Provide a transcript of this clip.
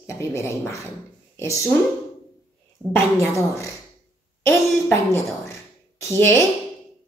La primera imagen es un bañador. El bañador, que é.